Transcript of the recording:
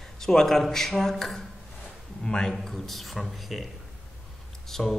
So I can track my goods from here. So